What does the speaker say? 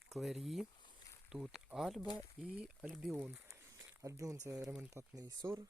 Клері, тут Альба і Альбіон. Альбіон — це ремонтантний сорт.